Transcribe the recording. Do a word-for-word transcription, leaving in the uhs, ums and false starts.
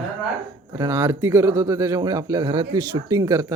कारण आरती करत होतो, त्याच्यामुळे आपल्या घरातली शूटिंग करताना.